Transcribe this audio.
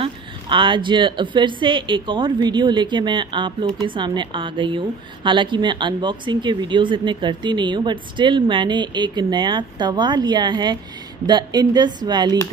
आज फिर से एक और वीडियो लेके मैं आप लोगों के सामने आ गई हूँ। हालांकि मैं अनबॉक्सिंग के वीडियोस इतने करती नहीं हूँ, बट स्टिल मैंने एक नया तवा लिया है the Indus valley.